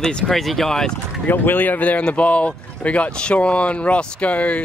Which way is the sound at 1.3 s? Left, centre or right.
Left.